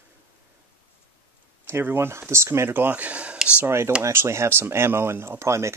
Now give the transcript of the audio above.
Hey everyone, this is Commander Glock. Sorry I don't actually have some ammo, and I'll probably make